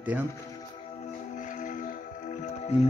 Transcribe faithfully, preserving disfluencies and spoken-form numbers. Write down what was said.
Oitenta. Em